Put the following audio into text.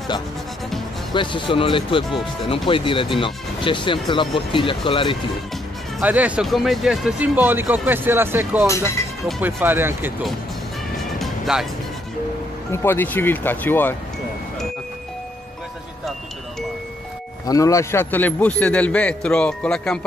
Queste sono le tue buste, non puoi dire di no. C'è sempre la bottiglia con la retina. Adesso come gesto simbolico questa è la seconda, lo puoi fare anche tu. Dai, un po' di civiltà ci vuole. Questa città tutto è normale. Hanno lasciato le buste del vetro con la campana.